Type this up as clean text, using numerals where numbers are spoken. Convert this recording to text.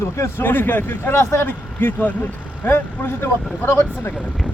কি রাস্তাঘাটে কি তোমার? হ্যাঁ, পুলিশের তো কথা কইতেছেন না কেন?